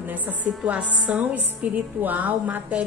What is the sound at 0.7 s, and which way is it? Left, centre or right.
A woman's voice, right.